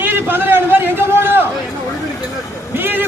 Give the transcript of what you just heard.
மீதி 17 பேர் எங்க போகணும்? மீதி.